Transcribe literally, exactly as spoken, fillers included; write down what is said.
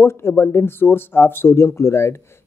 Most abundant source of sodium chloride.